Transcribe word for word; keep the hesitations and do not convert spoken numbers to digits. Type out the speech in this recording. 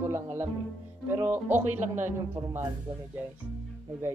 Ko lang alam eh. Pero okay lang na yung pormahan ko, no guys. No guys.